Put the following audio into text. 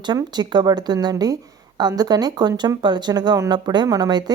కొంచెం చిక్కబడుతుందండి. అందుకని కొంచెం పలచనగా ఉన్నప్పుడే మనమైతే.